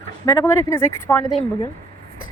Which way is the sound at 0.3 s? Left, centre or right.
Centre.